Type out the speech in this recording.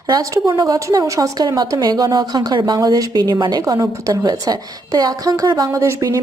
রাষ্ট্র পুনর্গঠন এবং সংস্কারের মাধ্যমে গণ আকাঙ্ক্ষার বাংলাদেশ বিনির্মাণে গণ অভ্যুত্থান হয়েছে। তাই আকাঙ্ক্ষার বাংলাদেশ।